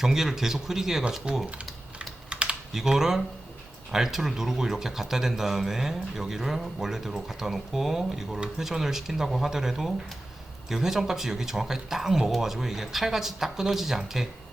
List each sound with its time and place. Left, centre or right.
0.0 s a man's voice: centre
2.0 s typing: centre
2.7 s a man's voice: centre